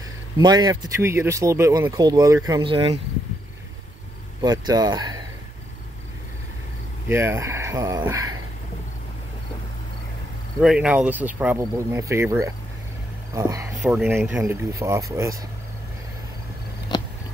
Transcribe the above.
Might have to tweak it just a little bit when the cold weather comes in. But yeah, right now this is probably my favorite 4910 to goof off with.